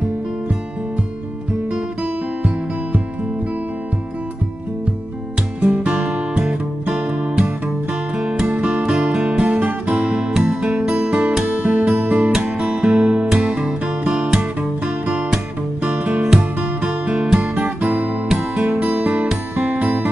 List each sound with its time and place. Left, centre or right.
5.6 s music: right
5.9 s music: centre
17.6 s music: right